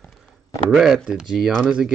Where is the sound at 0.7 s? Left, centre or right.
Centre.